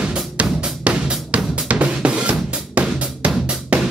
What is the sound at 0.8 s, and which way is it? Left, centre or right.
Drum kit, right.